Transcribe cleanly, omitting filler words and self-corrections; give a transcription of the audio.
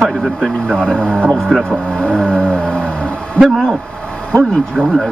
いで絶対みんなあれタバコ吸ってるやつは。でも本人自覚ない。